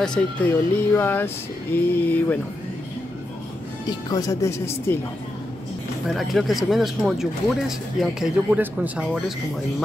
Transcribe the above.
Aceite de olivas y bueno, y cosas de ese estilo. Bueno, aquí lo que estoy viendo es como yogures, y aunque hay yogures con sabores como de